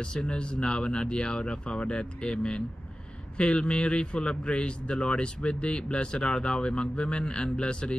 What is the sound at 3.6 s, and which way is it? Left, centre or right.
A man's voice, left.